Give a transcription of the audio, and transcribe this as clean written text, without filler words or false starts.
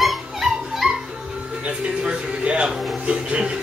That's his version of the gavel.